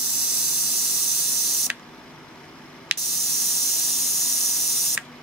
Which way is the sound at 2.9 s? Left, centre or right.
Right.